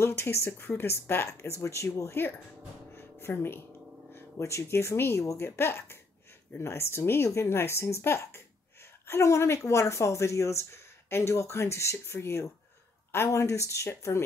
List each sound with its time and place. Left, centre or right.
0.0 s speech: left
2.9 s a sound: left
4.1 s speech: left
5.2 s speech: left
5.6 s speech: left